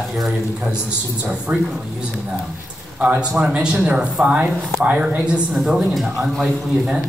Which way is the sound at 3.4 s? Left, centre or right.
Centre.